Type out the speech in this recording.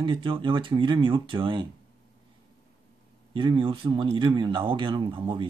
생겼죠? 여기가 지금 이름이 없죠. 이름이 없으면 이름이 나오게 하는 방법이.